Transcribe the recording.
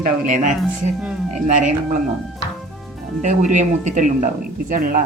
ഉണ്ടാവൂലേ നരച്ച് നരയുമ്പളൊന്നും എന്റെ കുരുവെ മൂത്തിട്ടെല്ലാം ഉണ്ടാവും. ഇത് ചെള്ള.